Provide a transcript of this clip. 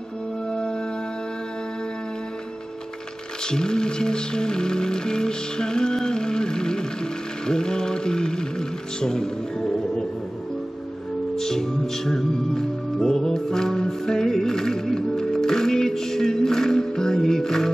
今天是你的生日，我的中国。清晨我放飞一群白鸽。